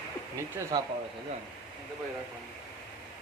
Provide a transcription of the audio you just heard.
નીચે સાપ આવે છે જો. દબાઈ રાખવાની.